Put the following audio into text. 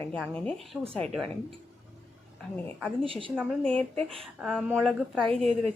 അങ്ങനെ, ലൂസായിട്ട് വേണമെങ്കിൽ അങ്ങനെ. അതിനുശേഷം നമ്മൾ നേരത്തെ മുളക് ഫ്രൈ ചെയ്ത്.